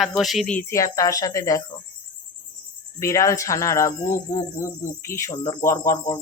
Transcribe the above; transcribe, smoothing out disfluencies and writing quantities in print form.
ভাত বসিয়ে দিয়েছি, আর তার সাথে দেখো বিড়াল ছানারা গু গু গু গু, কি সুন্দর গড় গড় গড়।